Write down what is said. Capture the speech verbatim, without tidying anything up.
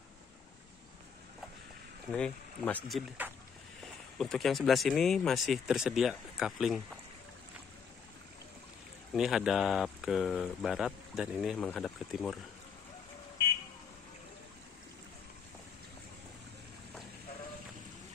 Ini masjid. Untuk yang sebelah sini masih tersedia kafling. Ini hadap ke barat dan ini menghadap ke timur.